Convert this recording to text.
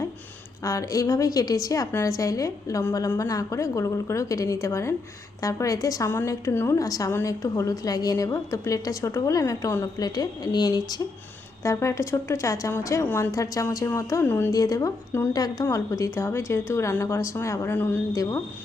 আর এইভাবেই কেটেছি, আপনারা চাইলে লম্বা লম্বা না করে গোল গোল করেও কেটে নিতে পারেন। তারপর এতে সামান্য একটু নুন আর সামান্য একটু হলুদ লাগিয়ে নেব। তো প্লেটটা ছোটো বলে আমি একটা অন্য প্লেটে নিয়ে নিচ্ছি। তারপর একটা ছোট্ট চা চামচের 1/3 চামচের মতো নুন দিয়ে দেবো। নুনটা একদম অল্প দিতে হবে, যেহেতু রান্না করার সময় আবারও নুন দেবো।